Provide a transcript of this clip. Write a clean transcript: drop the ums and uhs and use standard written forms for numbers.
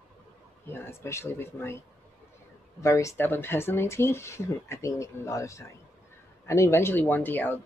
Yeah, especially with my very stubborn personality, I think a lot of time. And eventually one day I'll